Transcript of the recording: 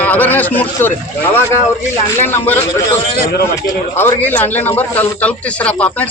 Awareness ಮೂಡಿಸ್ತೇವ್ರಿ. ಅವಾಗ ಅವ್ರಿಗೆ landline number ತಲುಪ್ತೀವಿ sir. ಪಾಪ್ಲೆಟ್.